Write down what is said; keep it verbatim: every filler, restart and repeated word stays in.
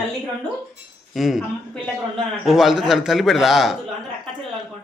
తల్లికి రెండు, ఉమ్. అమ్మ పిల్లకి రెండు అని ఓ, వాళ్ళతో తల్లి తల్లి పెడరా? అంటారు. అందరు అక్క చెల్లెలు అనుకుంటారు.